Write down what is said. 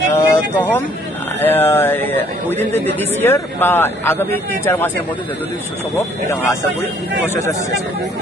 তখন within this ইয়ার বা আগামী 3-4 মাসের মধ্যে যতদিন সম্ভব এটা আশা করি প্রসেস শেষ করব।